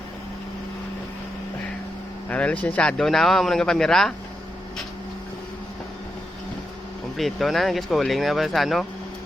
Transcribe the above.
Ara, lisensyado na, oh, amo nang pamira. Kompleto na, nag-schooling na ba sa ano?